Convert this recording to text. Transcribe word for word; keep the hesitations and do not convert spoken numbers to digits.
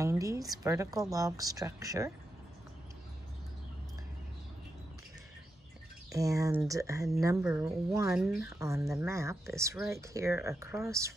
nineties vertical log structure. And uh, number one on the map is right here across.